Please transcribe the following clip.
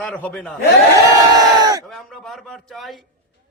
আর হবে না। তবে আমরা বারবার চাই।